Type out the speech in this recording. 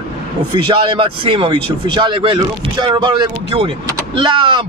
Ufficiale Maksimovic, ufficiale quello, l'ufficiale non parlo dei cucchioni. Lampo!